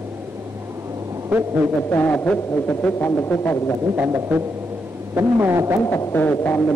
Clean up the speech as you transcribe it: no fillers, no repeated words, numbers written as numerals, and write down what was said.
ทุกข์เหตุปัจจัยทุกข์เหตุทุกข์ความดับทุกข์ข้อปฏิบัติถึงความดับทุกข์ สัมมาสังกัปโปความ